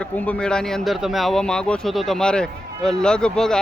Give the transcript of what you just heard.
કુંભ મેળાની અંદર તમે આવવા માગો છો તો તમારે લગભગ